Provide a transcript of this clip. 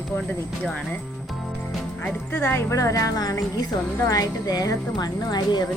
കൊണ്ട് നിൽക്കുവാണ്. അടുത്തതാ ഇവിടെ ഒരാളാണെങ്കിൽ സ്വന്തമായിട്ട് ദേഹത്ത് മണ്ണ് വാരി.